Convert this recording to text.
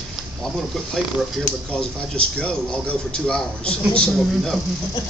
Well, I'm going to put paper up here because if I just go, I'll go for 2 hours, as some of you know.